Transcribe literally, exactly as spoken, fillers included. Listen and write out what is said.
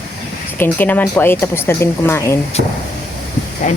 Si Kenken naman po ay tapos na din kumain. Kain.